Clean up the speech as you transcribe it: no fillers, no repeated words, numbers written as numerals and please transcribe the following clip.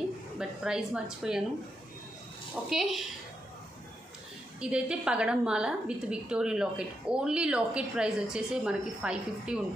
But price మర్చిపోయాను. Okay, ఇదైతే పగడం మాల with Victorian locket. Only locket price వచ్చేసి మనకి 550 ఉంటుంది.